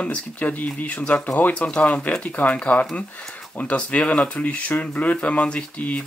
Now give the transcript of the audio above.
Es gibt ja die, wie ich schon sagte, horizontalen und vertikalen Karten. Und das wäre natürlich schön blöd, wenn man sich die